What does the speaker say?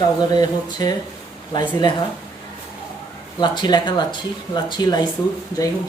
ট্রাউজারে হচ্ছে লাইসি লেখা, লাচ্ছি লেখা, লাচ্ছি লাচ্ছি লাইসু, যাই হোক।